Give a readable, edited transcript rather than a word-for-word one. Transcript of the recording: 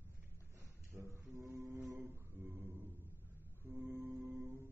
The cuckoo, coo.